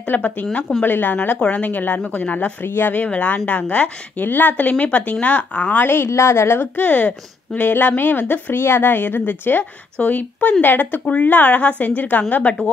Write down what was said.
இடத்துல பார்த்தீங்கன்னா கும்பல் இல்லாதனால குழந்தைங்க எல்லாருமே கொஞ்சம் நல்லா ஃப்ரீயாகவே விளாண்டாங்க. எல்லாத்துலேயுமே பார்த்தீங்கன்னா ஆளே இல்லாத அளவுக்கு எல்லாமே வந்து ஃப்ரீயாக தான் இருந்துச்சு. ஸோ இப்போ இந்த இடத்துக்குள்ளே அழகாக செஞ்சுருக்காங்க. பட்.